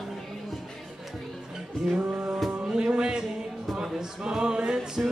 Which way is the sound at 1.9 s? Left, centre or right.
Right.